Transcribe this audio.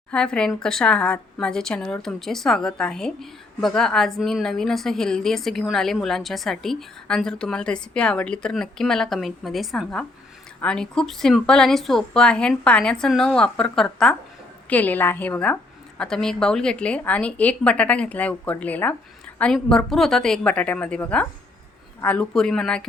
Hi friend, कशा आहात? माझ्या चॅनलवर तुमचे स्वागत आहे. बघा, आज मी नवीन असं हेल्दी असं घेऊन आले मुलांच्यासाठी आणि जर तुम्हाला रेसिपी आवडली तर नक्की मला कमेंटमध्ये सांगा. आणि खूप सिम्पल आणि सोपं आहे आणि पाण्याचा न वापर करता केलेला आहे. बघा, आता मी एक बाऊल घेतले आणि एक बटाटा घेतला आहे उकडलेला आणि भरपूर होतात एक बटाट्यामध्ये. बघा, आलूपुरी म्हणा.